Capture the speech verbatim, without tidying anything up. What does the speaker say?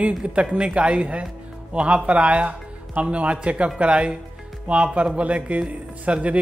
तकनीक आई है, वहाँ पर आया, हमने वहाँ चेकअप कराई, वहाँ पर बोले कि सर्जरी।